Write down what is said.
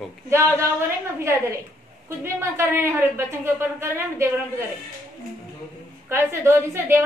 जाओ जाओ बोले मैं भिजा दे रहे, कुछ भी मैं करने नहीं, हर बच्चों के ऊपर करना देवरम करे। कल से 2 दिन से।